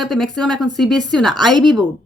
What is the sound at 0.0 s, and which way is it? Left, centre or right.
Speech, centre.